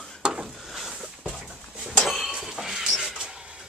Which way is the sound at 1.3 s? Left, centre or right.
Centre.